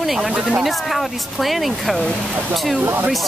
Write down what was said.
Under the municipality's planning code to